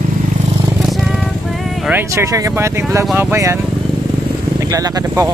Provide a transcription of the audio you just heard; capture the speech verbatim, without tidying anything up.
Alright, share share nyo pa ating vlog mga kabayan. Naglalakad na po ako.